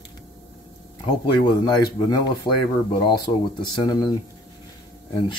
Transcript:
Hopefully with a nice vanilla flavor, but also with the cinnamon and